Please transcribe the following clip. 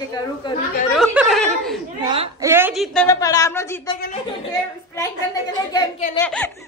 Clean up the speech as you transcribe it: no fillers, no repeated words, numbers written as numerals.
करूँ करूँ करूँ। हाँ, ये जीतने में पड़ा, हम लोग जीतने के लिए गेम प्रैंक करने के लिए गेम खेले।